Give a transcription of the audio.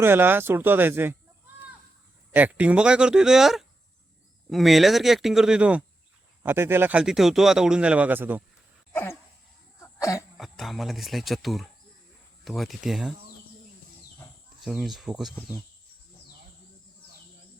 याला सोडतो आता ह्याचे. ॲक्टिंग बघ काय करतोय तो यार, मेल्यासारखी ॲक्टिंग करतोय तो. आता त्याला खालती ठेवतो, आता उडून जायला बघ कसा तो. आता आम्हाला दिसलाय चतुर, तो बघा तिथे. हा, त्याच्यावर मी फोकस करतो.